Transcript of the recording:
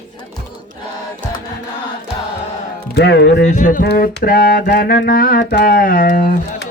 Gauri Suputra Gananatha.